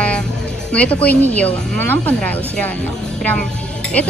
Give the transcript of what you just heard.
Но я такое не ела, но нам понравилось, реально. Прям это.